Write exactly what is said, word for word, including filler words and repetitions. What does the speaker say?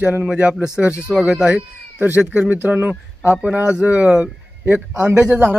चॅनलमध्ये आपलं सहर्ष स्वागत आहे. तर शेतकरी मित्रांनो, आपण आज एक आंब्याच्या झाडा.